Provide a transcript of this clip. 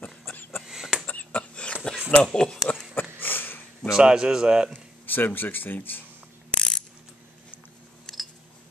No. What size is that? 7/16.